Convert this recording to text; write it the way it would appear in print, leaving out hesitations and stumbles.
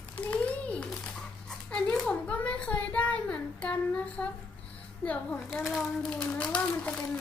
นี่ อันนี้ผมก็ไม่เคยได้เหมือนกันนะครับ เดี๋ยวผมจะลองดูนะว่ามันจะเป็น